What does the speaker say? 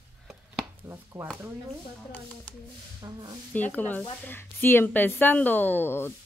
Las 4, digo. Las 4, algo así. Ajá. Sí, como sí, empezando.